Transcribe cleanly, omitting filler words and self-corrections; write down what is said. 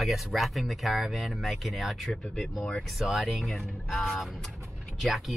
I guess, wrapping the caravan and making our trip a bit more exciting. And Jackie